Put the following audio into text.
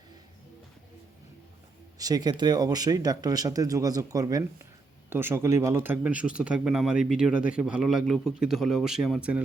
সেক্ষেত্রে অবশ্যই ডাক্তারের সাথে যোগাযোগ করবেন। তো সকলেই ভালো থাকবেন, সুস্থ থাকবেন। আমার এই ভিডিওটা দেখে ভালো লাগলে, উপকৃত হলে অবশ্যই আমার চ্যানেল।